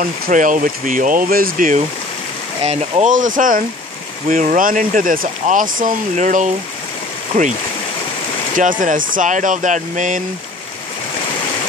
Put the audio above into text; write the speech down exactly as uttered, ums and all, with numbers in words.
Trail, which we always do, and all of a sudden we run into this awesome little creek just in the side of that main.